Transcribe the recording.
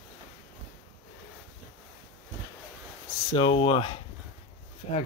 So,